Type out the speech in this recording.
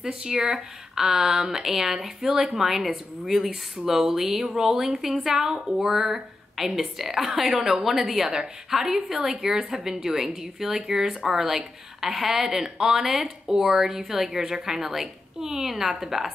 This year, and I feel like mine is really slowly rolling things out, or I missed it. I don't know, one or the other. How do you feel like yours have been doing? Do you feel like yours are like ahead and on it, or do you feel like yours are kind of like, not the best?